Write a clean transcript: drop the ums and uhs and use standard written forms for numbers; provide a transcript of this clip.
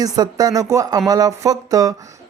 सत्ता नको, आम्हाला फक्त.